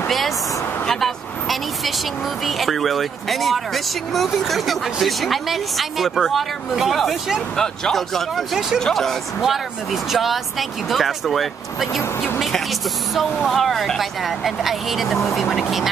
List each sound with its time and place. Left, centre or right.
0.8 s vehicle: centre
2.4 s speech: centre
7.5 s speech: centre
10.1 s speech: centre